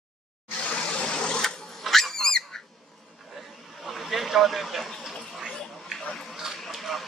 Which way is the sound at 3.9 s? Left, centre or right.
Centre.